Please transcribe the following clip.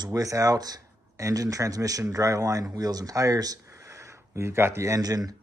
Without engine, transmission, driveline, wheels, and tires. We've got the engine.